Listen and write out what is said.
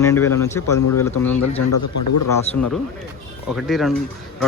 12,000 నుంచి 13,900 జెండాతో పాటు కూడా రాస్తున్నారు. 1 2.